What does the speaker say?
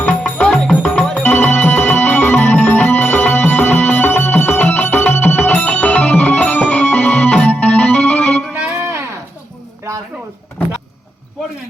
சோறு கொண்டு போறே. ரசம். போடுங்க.